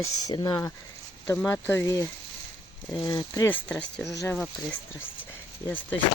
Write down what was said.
Ось на томатові пристрасть, рожева пристрасть. Я з той